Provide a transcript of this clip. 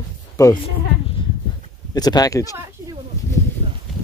Both. It's a package. No, I actually do want to watch a movie as well.